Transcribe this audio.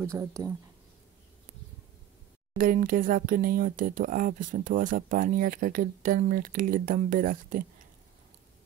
हो जाते हैं। अगर इनकेस आपके नहीं होते तो आप इसमें थोड़ा सा पानी ऐड करके 10 मिनट के लिए दम पे रख दें।